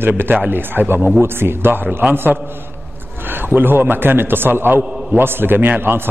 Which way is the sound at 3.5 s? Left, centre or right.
Right.